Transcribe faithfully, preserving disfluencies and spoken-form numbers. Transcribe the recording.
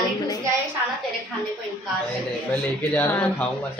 ठुस गया ये शाना, तेरे खाने को इनकार। नहीं नहीं, मैं लेके जा रहा हूँ, मैं खाऊंगा।